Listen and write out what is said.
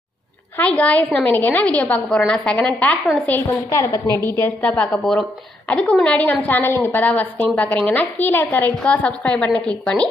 Hi guys, நம்ம இன்னைக்கு என்ன வீடியோ பார்க்க போகிறோம்னா second hand tractor ஒன்று சேல்க்கு வந்துருக்கு. அதை பற்றின டீட்டெயில்ஸ் தான் பார்க்க போகிறோம். அதுக்கு முன்னாடி நம்ம சேனல் நீங்கள் இப்போ தான் ஃபஸ்ட் டைம் பார்க்குறீங்கன்னா கீழே இருக்க red colour subscribe பட்டனை கிளிக் பண்ணி.